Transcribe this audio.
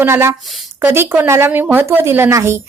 कधी कोणाला मी महत्त्व दिलं नाही.